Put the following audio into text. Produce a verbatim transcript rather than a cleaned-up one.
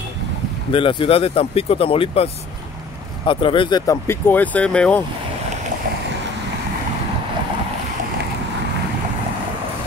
De la ciudad de Tampico, Tamaulipas, a través de Tampico S M O.